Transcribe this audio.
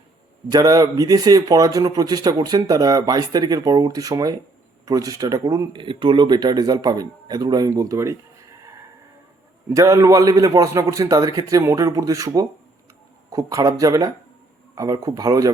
যারা বিদেশে পড়ার জন্য প্রচেষ্টা করছেন তারা 22 তারিখের পরবর্তী সময়ে প্রচেষ্টাটা করুন, একটু হলেও বেটার রেজাল্ট পাবেন, এতটুকু আমি বলতে পারি। যারা লোয়ার লেভেলে পড়াশোনা করছেন তাদের ক্ষেত্রে মোটের উপর দিয়ে শুভ, খুব খারাপ যাবে না, আবার খুব ভালো যাবে।